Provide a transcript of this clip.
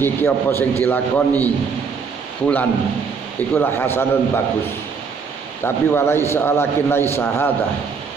Iki apa sing dilakoni fulan iku lah hasanun bagus. Tapi walaisa alakin laisa hada.